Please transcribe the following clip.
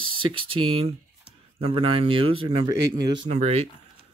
16 number 9 Muse, or number 8 Muse, number 8.